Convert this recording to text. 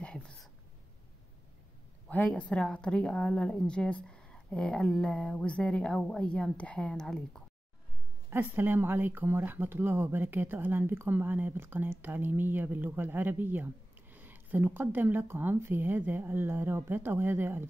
حفظ، وهي أسرع طريقة للإنجاز الوزاري أو أي امتحان عليكم. السلام عليكم ورحمة الله وبركاته، أهلا بكم معنا بالقناة التعليمية باللغة العربية. سنقدم لكم في هذا الرابط أو هذا.